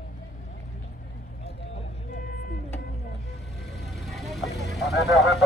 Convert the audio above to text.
Vous énervez pas.